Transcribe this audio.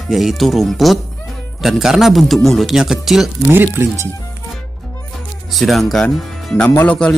yaitu rumput, dan karena bentuk mulutnya kecil mirip kelinci. Sedangkan nama lokalnya